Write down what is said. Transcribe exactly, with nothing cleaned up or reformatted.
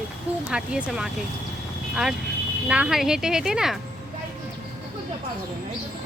খুব হাঁটিয়েছে মাকে, আর না হেঁটে হেঁটে না।